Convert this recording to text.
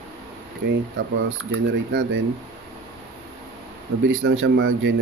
Okay, tapos generate natin. Mabilis lang siya mag-generate.